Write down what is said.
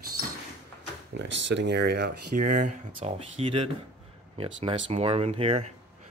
Nice sitting area out here. It's all heated. It's nice and warm in here.